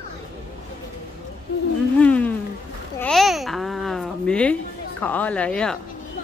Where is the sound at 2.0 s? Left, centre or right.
Centre.